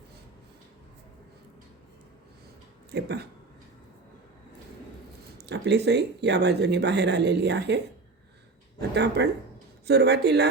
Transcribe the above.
हे पहा, आपली सुई या बाजूने बाहेर आलेली आहे. आता आपण सुरुवातीला